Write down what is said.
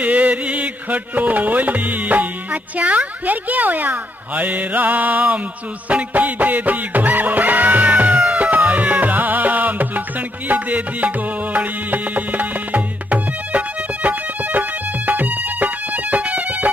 तेरी खटोली। अच्छा, फिर क्या होया? हाय राम चूसण की दे दी गोली, हाय राम चूसण की दे दी गोली।